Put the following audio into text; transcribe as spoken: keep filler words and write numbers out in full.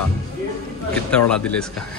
कितना बड़ा दिल है इसका।